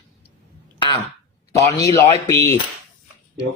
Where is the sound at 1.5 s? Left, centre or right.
Centre.